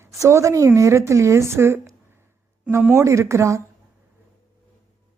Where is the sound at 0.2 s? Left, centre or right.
Right.